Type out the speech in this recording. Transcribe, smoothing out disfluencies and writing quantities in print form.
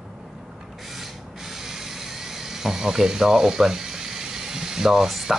Oh, okay, door open. Door stuck.